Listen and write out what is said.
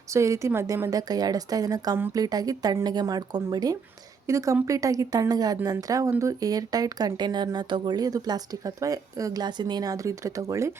So ಈ ರೀತಿ ಮಧ್ಯೆ ಮಧ್ಯೆ ಕೈ ಆಡಿಸ್ತಾ ಇದನ್ನು ಕಂಪ್ಲೀಟಾಗಿ ತಣ್ಣಗೆ ಮಾಡ್ಕೊಂಬಿಡಿ. ಇದು ಕಂಪ್ಲೀಟಾಗಿ ತಣ್ಣಗಾದ ನಂತರ ಒಂದು ಏರ್ ಟೈಟ್ ಕಂಟೈನರ್ನ ತೊಗೊಳ್ಳಿ. ಅದು ಪ್ಲಾಸ್ಟಿಕ್ ಅಥವಾ ಗ್ಲಾಸಿಂದ ಏನಾದರೂ ಇದ್ದರೆ ತೊಗೊಳ್ಳಿ.